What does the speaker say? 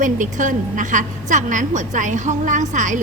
Ventricle นะคะ จากนั้นหัวใจห้องล่างซ้าย